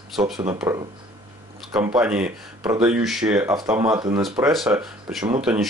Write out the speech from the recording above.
Собственно, компании, продающие автоматы Nespresso, почему-то не